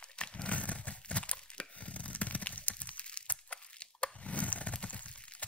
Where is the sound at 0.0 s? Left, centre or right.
Left.